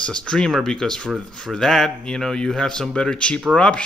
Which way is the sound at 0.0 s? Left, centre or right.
Centre.